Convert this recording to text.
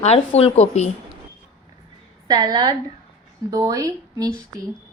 আর ফুলকপি, স্যালাড, দই, মিষ্টি।